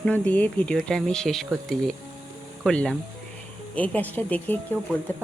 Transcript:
দিয়ে ভিডিওটা আমি শেষ করলাম। এই গাছটা দেখে কেউ বলতে